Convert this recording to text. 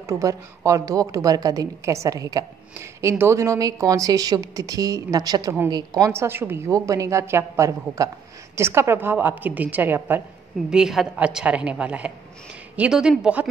अक्टूबर और 2 अक्टूबर का दिन कैसा रहेगा। इन दो दिनों में कौन से शुभ तिथि नक्षत्र होंगे, कौन सा शुभ योग बनेगा, क्या पर्व होगा जिसका प्रभाव आपकी दिनचर्या पर बेहद अच्छा रहने वाला है। ये दो दिन बहुत